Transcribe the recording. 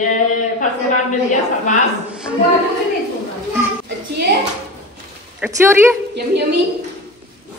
First class मिल गया, शाबाश। अच्छी है, अच्छी हो रही है, यमी यमी।